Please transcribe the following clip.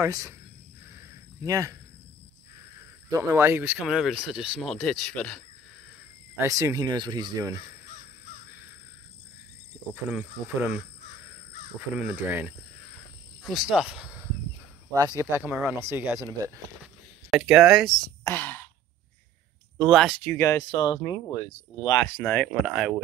Yeah. Don't know why he was coming over to such a small ditch, but I assume he knows what he's doing. We'll put him in the drain. Cool stuff. Well, I have to get back on my run. I'll see you guys in a bit. Alright, guys. The last you guys saw of me was last night when I was